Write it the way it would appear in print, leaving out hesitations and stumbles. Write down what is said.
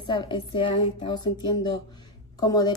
Se han estado sintiendo como de.